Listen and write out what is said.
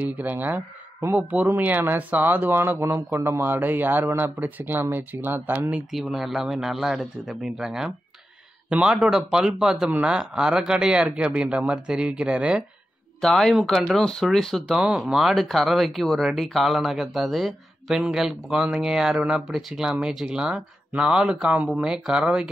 தெரிவிக்கிறாங்க. ரொம்ப பொறுமையான சாதுவான குணம் கொண்ட மாடு. யார் வேணால் பிடிச்சிக்கலாம், மேய்ச்சிக்கலாம். தண்ணி தீவனம் எல்லாமே நல்லா எடுத்துக்குது அப்படின்றாங்க. இந்த மாட்டோட பல் பார்த்தோம்னா அரைக்கடையாக இருக்குது அப்படின்ற மாதிரி தெரிவிக்கிறாரு. தாய் முக்கன்றும் சுழி சுத்தம். மாடு கறவைக்கு ஒரு அடி காலை நகர்த்தாது. பெண்கள் குழந்தைங்க யார் வேணால் பிடிச்சிக்கலாம், மேய்ச்சிக்கலாம். 4 காம்புமே கறவைக்கு.